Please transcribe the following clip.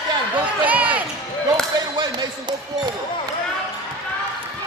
Don't fade away. Don't fade away, Mason. Go forward.